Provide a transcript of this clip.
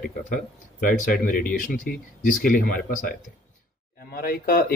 का था, right side में रेडिएशन थी, जिसके लिए हमारे पास आए थे। एमआरआई का।